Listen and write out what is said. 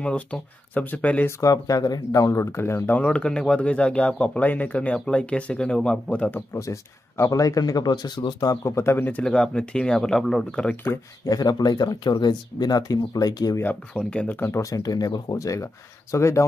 दोस्तों सबसे पहले इसको आप क्या करें, डाउनलोड कर लेना। डाउनलोड करने के बाद गाइस आगे आपको अप्लाई नहीं करने, अप्लाई कैसे करने वो मैं आपको बताता हूँ प्रोसेस। अप्लाई करने का प्रोसेस दोस्तों आपको पता भी नहीं चलेगा, आपने थीम यहाँ पर अपलोड कर रखी है या फिर अप्लाई कर रखी है और गाइस बिना थीम अप्लाई किए हुए आपके फ़ोन के अंदर control centre enable हो जाएगा। So guys.